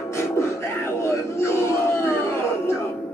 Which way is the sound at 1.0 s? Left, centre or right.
Left.